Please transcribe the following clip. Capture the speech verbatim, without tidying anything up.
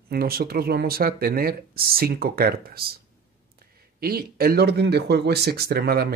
Nosotros vamos a tener cinco cartas. Y el orden de juego es extremadamente